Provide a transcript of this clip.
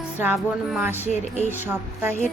শ্রাবণ মাসের এই সপ্তাহের।